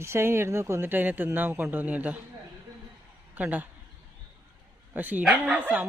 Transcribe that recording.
ഇരുന്ന് കൊന്നിട്ട് അതിനെ തിന്നാൻ കൊണ്ടുവന്നിട്ടോ കണ്ട. പക്ഷെ ഇവനതിന്.